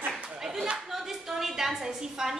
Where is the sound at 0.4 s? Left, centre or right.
Centre.